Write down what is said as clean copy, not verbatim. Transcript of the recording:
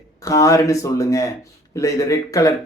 காருன்னு சொல்லுங்க, இல்லை இது ரெட் கலர்.